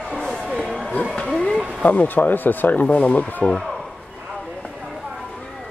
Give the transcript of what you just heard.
I've been trying. It's a certain brand I'm looking for.